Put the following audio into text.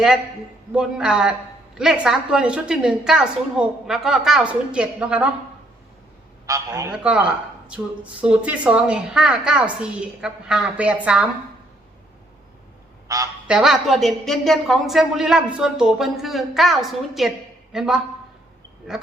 บนเลขสามตัวในชุดที่หนึ่ง906แล้วก็907เนาะค่ะเนาะ ครับผม แล้วก็สูตรที่สองนี่594กับ583 ครับ แต่ว่าตัวเด่นเด่นเด่นของเซียนบุรีรัมย์ส่วนตัวเพิ่นคือ907เห็นบ่ แล้ว